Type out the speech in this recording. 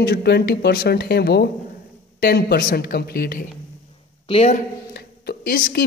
जो 20% है वो 10% कंप्लीट है। क्लियर? तो इसकी।